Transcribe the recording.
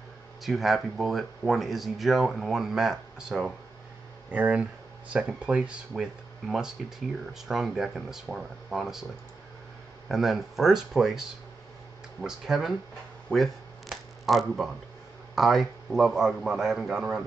2 Happy Bullet, 1 Izzy Joe, and 1 Matt. So Aaron, second place with Musketeer. Strong deck in this format, honestly. And then first place was Kevin with Agubond. I love Agubond. I haven't gone around